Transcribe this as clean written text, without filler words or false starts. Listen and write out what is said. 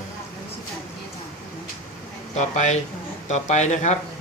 ต่อไปนะครับ